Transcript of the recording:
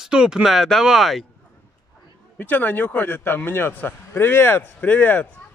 Доступная, давай. Ведь она не уходит там, мнется. Привет, привет.